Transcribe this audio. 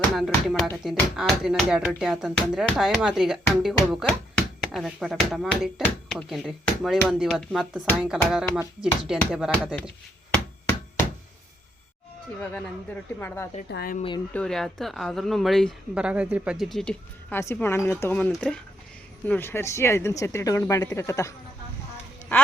ನಾನು ರೊಟ್ಟಿ ಮಾಡಾಕತ್ತೀನಿ ರೀ. ಆತ್ರಿ, ಇನ್ನೊಂದು ಎರಡು ರೊಟ್ಟಿ ಆತಂತಂದ್ರೆ ಟೈಮ್ ಆತ್ರಿ. ಈಗ ಅಂಗಡಿಗೆ ಹೋಗ್ಬೇಕು. ಅದಕ್ಕೆ ಪಟ ಪಟ ಮಾಡಿಟ್ಟು ಹೋಕ್ಕೇನಿ ರೀ. ಮಳೆ ಒಂದು ಇವತ್ತು ಮತ್ತೆ ಸಾಯಂಕಾಲ ಆಗಾದ್ರೆ ಮತ್ತೆ ಜಿಟ್ ಜಿಟಿ ಅಂತ ಬರಾಕತ್ತೈತ್ರಿ. ಇವಾಗ ನಂದು ರೊಟ್ಟಿ ಮಾಡ್ದಾತ್ರಿ. ಟೈಮ್ 8:30 ಆತು. ಆದ್ರೂ ಮಳೆ ಬರಾಕೈತ್ರಿ ಜಿಟ್ ಜಿಟಿ. ಆಸಿ ಪೋಣ ಮೀನು ತೊಗೊಂಬಂದಂತ್ರಿ ನೋಡ್ರಿ. ಹರ್ಷಿ ಇದನ್ನ ಛತ್ರಿ ಇಟ್ಕೊಂಡು ಬಾಂಡೆ ತಿಕ್ಕಕತ್ತ.